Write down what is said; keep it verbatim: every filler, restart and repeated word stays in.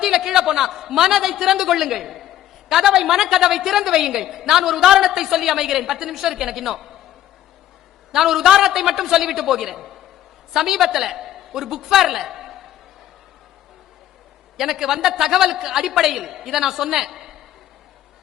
கீழே போனா மனதை திறந்து கொள்ளுங்கள். கதவை, மனக்கதவை திறந்து வையுங்கள். நான் ஒரு உதாரணத்தை சொல்லி அமைகிறேன். பத்து நிமிஷம் இருக்கு எனக்கு இன்னும். நான் ஒரு உதாரணத்தை மட்டும் சொல்லிவிட்டு போகிறேன். சமீபத்துல ஒரு புக் ஃபேர்ல எனக்கு வந்த தகவலுக்கு அடிப்படையில் இதை நான் சொன்னேன்.